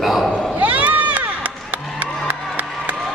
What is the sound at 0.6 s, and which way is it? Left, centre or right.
Crowd, right.